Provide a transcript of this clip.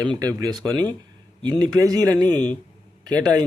Table వేసుకొని ఇన్ని పేజీలని కేటాయించి.